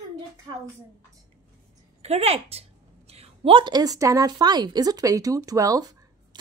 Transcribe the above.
100,000. Correct. What is 10 at 5? Is it 22, 12,